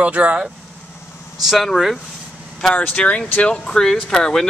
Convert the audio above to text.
Drive, sunroof, power steering, tilt, cruise, power window.